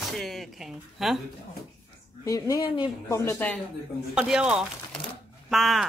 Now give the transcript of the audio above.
แช่แข็งฮะ นี่ไงมี pomme de terre เดียวเหรอ ปลา